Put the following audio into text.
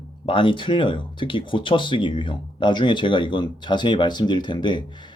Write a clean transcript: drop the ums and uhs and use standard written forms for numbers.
많이 틀려요. 특히 고쳐쓰기 유형. 나중에 제가 이건 자세히 말씀드릴 텐데.